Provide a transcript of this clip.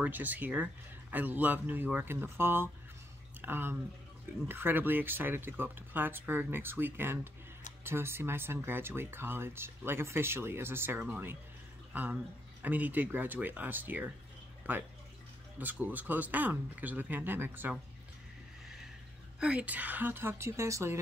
Gorgeous here. I love New York in the fall. Incredibly excited to go up to Plattsburgh next weekend to see my son graduate college, like officially as a ceremony. I mean, he did graduate last year, but the school was closed down because of the pandemic. So, all right, I'll talk to you guys later.